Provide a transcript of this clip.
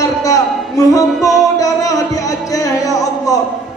Jakarta, meuhambo darah di Aceh, ya Allah.